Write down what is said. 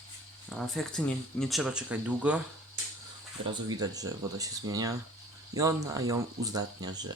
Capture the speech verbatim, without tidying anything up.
Na efekty nie, nie trzeba czekać długo. Od razu widać, że woda się zmienia i ona ją uzdatnia, że